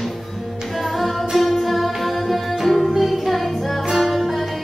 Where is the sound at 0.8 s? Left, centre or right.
Centre.